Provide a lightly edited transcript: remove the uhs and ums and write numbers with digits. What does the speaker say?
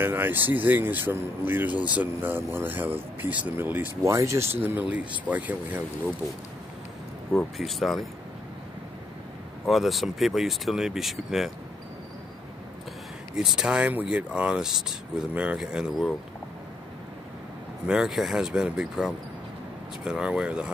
And I see things from leaders all of a sudden want to have a peace in the Middle East. Why just in the Middle East? Why can't we have global world peace, Donnie? Or there's some people you still need to be shooting at. It's time we get honest with America and the world. America has been a big problem. It's been our way or the highway.